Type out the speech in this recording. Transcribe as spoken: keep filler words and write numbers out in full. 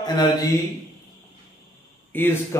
Energy is.